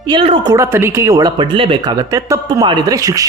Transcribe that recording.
ಎಲ್ಲರೂ ಕೂಡ ತನಿಖೆಗೆ ಒಳಪಡಲೇಬೇಕಾಗತ್ತೆ. ತಪ್ಪು ಮಾಡಿದ್ರೆ ಶಿಕ್ಷೆ.